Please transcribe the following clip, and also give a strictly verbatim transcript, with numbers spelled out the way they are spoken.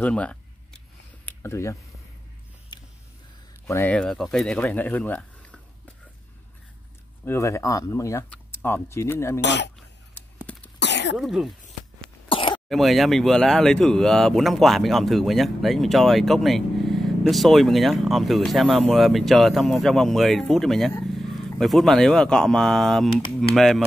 Hơn mà ạ. Ăn thử chưa? Quả này có cây này có vẻ ngậy hơn mà ạ. Bây giờ về phải ỏm mọi người nhá. Ỏm chín đến ăn mới ngon. Đây mọi người nhá, mình vừa đã lấy thử bốn năm quả mình ỏm thử mọi người nhá. Đấy, mình cho cái cốc này nước sôi mọi người nhá, ỏm thử xem mà mình chờ trong trong vòng mười phút thì mình nhá. mười phút mà nếu mà cọ mà mềm mà.